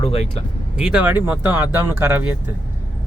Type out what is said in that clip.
ఇట్లా గీత పడి మొత్తం అద్దంను ఖరాబ్ చేస్తుంది.